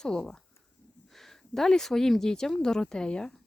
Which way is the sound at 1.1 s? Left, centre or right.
Centre.